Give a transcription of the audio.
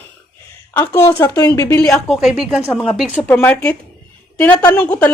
Ako, sa tuwing bibili ako, kaibigan, sa mga big supermarket, tinatanong ko talaga.